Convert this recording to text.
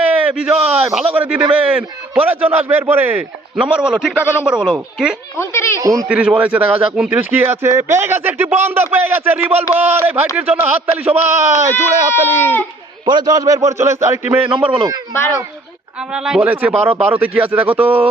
বিজয়, ভালো করে দিয়ে দেবেন। পরের জন আসবে এরপরে। নম্বর বলো, ঠিকঠাক নম্বর বলো। কি? 29। 29 বলেছে, দেখা যাক 29 কি আছে। পেয়ে গেছে একটি বন্ধক, পেয়ে গেছে রিভলভার। এই ভাইটির জন্য হাততালি সবাই, জুড়ে হাততালি। পরের জন আসবে এরপরে চলে এসেছে আরেকটি মেয়ে। নম্বর বলো। 12। বলেছে 12। 12-তে কি আছে দেখো তো।